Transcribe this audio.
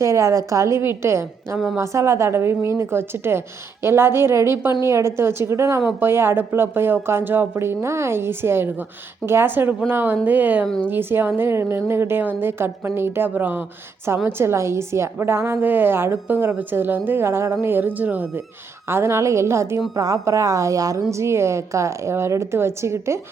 சரி, அதை கழுவிட்டு நம்ம மசாலா தடவி மீனுக்கு வச்சுட்டு எல்லாத்தையும் ரெடி பண்ணி எடுத்து வச்சுக்கிட்டு நம்ம போய் அடுப்பில் போய் உக்காந்தோம் அப்படின்னா ஈஸியாக இருக்கும். கேஸ் அடுப்புனால் வந்து ஈஸியாக வந்து நின்றுக்கிட்டே வந்து கட் பண்ணிக்கிட்டு அப்புறம் சமைச்சிடலாம் ஈஸியாக. பட் ஆனால் வந்து அடுப்புங்கிற பட்சத்தில் வந்து கடகடன்னு எரிஞ்சிடும் அது. அதனால் எல்லாத்தையும் ப்ராப்பராக அரிஞ்சு எடுத்து வச்சுக்கிட்டு.